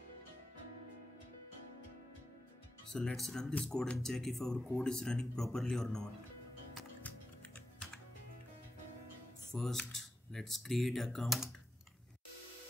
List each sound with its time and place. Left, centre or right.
2.9 s speech: centre
7.0 s music: left
9.6 s speech: centre